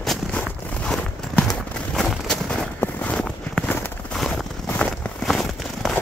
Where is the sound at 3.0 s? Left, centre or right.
Centre.